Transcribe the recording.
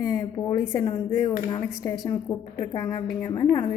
Police என்னை வந்து ஒரு நாளைக்கு ஸ்டேஷனுக்கு கூப்பிட்ருக்காங்க அப்படிங்கிற மாதிரி நடந்த.